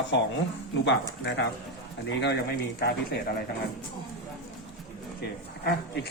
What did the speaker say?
ของนูบักนะครับ อันนี้ก็ยังไม่มีการ์ดพิเศษอะไรทั้งนั้น โอเค อ่ะอีก